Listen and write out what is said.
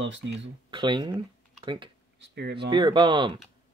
Love Sneasel. Kling. Klink. Spirit Bomb. Spirit Bomb.